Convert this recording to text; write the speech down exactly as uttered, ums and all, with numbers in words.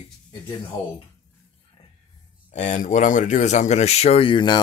It didn't hold. And what I'm gonna do is I'm gonna show you now.